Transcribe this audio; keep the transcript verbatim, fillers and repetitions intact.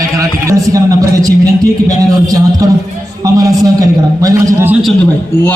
करा तिकडे. रसिकांना नम्रतेची विनंती आहे की बॅनरवरचे हात काढून आम्हाला सहकार्य करा. मैदानाचे दर्शन चंदूभाई.